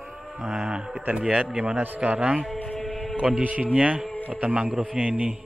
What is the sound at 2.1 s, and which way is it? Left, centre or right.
Speech, right.